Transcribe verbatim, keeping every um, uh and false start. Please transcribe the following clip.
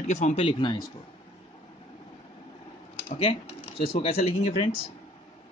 के फॉर्म पे लिखना है इसको। ओके, सो इसको कैसे लिखेंगे फ्रेंड्स?